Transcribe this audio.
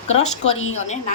Crush કરી અને.